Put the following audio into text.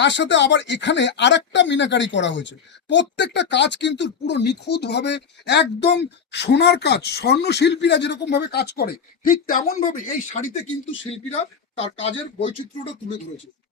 তার সাথে আবার এখানে আরেকটা মিনাকারি করা হয়েছে। প্রত্যেকটা কাজ কিন্তু পুরো নিখুঁতভাবে একদম সোনার কাজ, স্বর্ণ শিল্পীরা যেরকম ভাবে কাজ করে ঠিক তেমন ভাবে এই শাড়িতে কিন্তু শিল্পীরা তার কাজের বৈচিত্র্যটা তুলে ধরেছে।